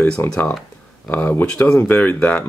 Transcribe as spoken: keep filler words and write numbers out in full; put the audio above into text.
Base on top, uh, which doesn't vary that